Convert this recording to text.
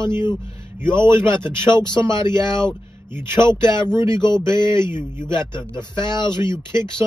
You always about to choke somebody out. You choked out Rudy Gobert. You got the fouls where you kick